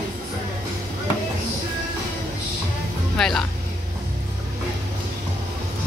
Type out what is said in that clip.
Vai lá.